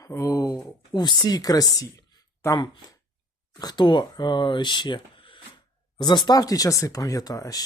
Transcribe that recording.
У всій красі. Там хто ще застав ті часи, пам'ятає.